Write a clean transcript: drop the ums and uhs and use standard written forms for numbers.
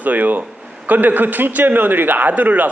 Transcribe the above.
그런데 그 둘째 며느리가 아들을 낳았어요.